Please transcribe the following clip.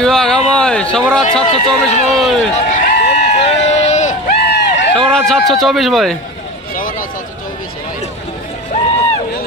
आ गया भाई स्वराज 724 भाई, स्वराज 724 भाई, स्वराज 724 भाई।